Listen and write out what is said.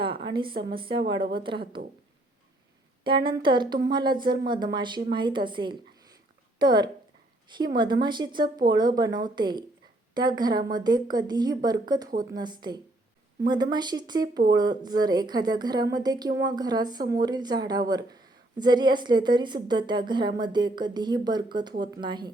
आणि समस्या वाढवत राहतो. त्यानंतर तुम्हाला जर मधमाशी माहीत असेल तर ही मधमाशीचं पोळं बनवते त्या घरामध्ये कधीही बरकत होत नसते. मधमाशीचे पोळं जर एखाद्या घरामध्ये किंवा घरासमोरील झाडावर जरी असले तरीसुद्धा त्या घरामध्ये कधीही बरकत होत नाही.